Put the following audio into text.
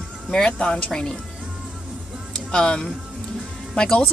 Marathon training. My goals.